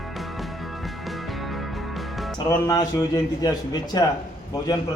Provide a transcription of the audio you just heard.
सर्वांना शिवजयंतीच्या शुभेच्छा. बहुजन.